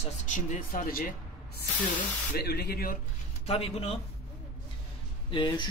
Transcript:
Şimdi sadece sıkıyorum ve öyle geliyor. Tabii bunu şu